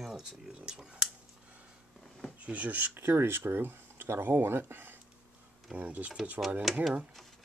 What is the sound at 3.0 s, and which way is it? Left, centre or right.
Speech, right.